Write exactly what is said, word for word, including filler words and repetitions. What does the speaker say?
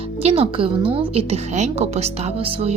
Діно кивнув і тихенько поставив свою.